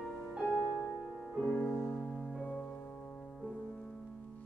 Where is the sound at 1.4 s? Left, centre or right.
Centre.